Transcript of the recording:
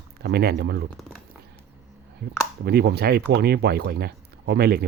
ถ้าไม่แน่นเดี๋ยวมันหลุด แต่บางทีผมใช้ไอ้พวกนี้บ่อยกว่าอีกนะเพราะแม่เหล็ก